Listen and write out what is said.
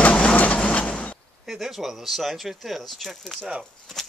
Hey, there's one of those signs right there. Let's check this out.